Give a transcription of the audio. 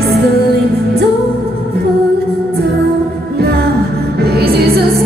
Don't fall down now. This is a